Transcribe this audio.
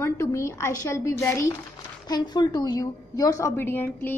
To me, I shall be very thankful to you. Yours obediently.